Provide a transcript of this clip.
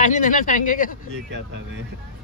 नहीं देना चाहेंगे क्या? ये क्या था मैं?